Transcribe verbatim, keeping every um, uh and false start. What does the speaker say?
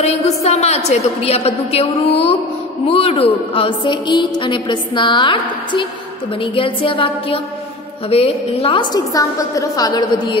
અહીં ગુસ્સામાં છે, તો ક્રિયાપદનું કેવું રૂપ? મૂળ રૂપ આવશે ઈટ અને પ્રશ્નાર્થ ચિહ્ન. તો બની ગયા છે આ વાક્ય. હવે લાસ્ટ એક્ઝામ્પલ તરફ આગળ વધીએ.